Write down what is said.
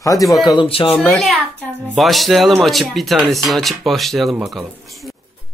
Hadi bakalım Çağanberk. Şöyle yapacağız mesela. Başlayalım, açıp bir tanesini açıp başlayalım bakalım.